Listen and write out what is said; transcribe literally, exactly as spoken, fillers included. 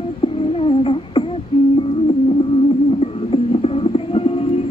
Love I have for you.